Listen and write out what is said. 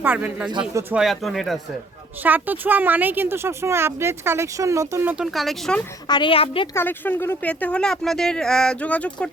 পারবেন না। জি। 706 এত নেট আছে। সার্থ ছোঁয়া মানেই কিন্তু সবসময় আপডেট কালেকশন, নতুন নতুন কালেকশন। আর এই আপডেট কালেকশনগুলো পেতে হলে আপনাদের যোগাযোগ করতে।